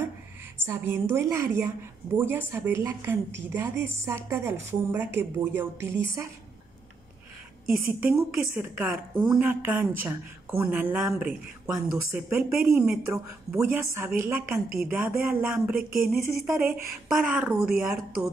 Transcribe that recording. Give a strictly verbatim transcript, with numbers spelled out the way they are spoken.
Sabiendo el área, voy a saber la cantidad exacta de alfombra que voy a utilizar. Y si tengo que cercar una cancha con alambre, cuando sepa el perímetro, voy a saber la cantidad de alambre que necesitaré para rodear todo.